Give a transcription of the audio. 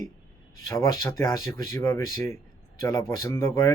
সবার সাথে হাসি খুশিভাবে সে চলা পছন্দ করেন।